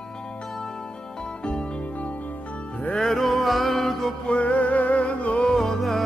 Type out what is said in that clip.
Pero algo puedo dar.